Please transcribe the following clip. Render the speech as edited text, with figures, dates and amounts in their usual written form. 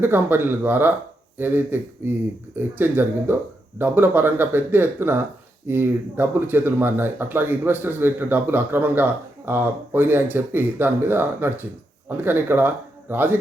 కంపెనీల ద్వారా ఏదైతే ఈ ఎక్స్చేంజ్ జరిగిందో డబ్బుల పరంగా పెద్ద ఎత్తున ఈ డబ్బులు చేతులు మారినాయి. అట్లాగే ఇన్వెస్టర్స్ పెట్టిన డబ్బులు అక్రమంగా పోయినాయి అని చెప్పి దాని మీద నడిచింది. అందుకని ఇక్కడ రాజకీయ.